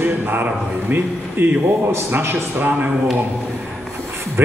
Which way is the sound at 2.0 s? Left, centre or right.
Right.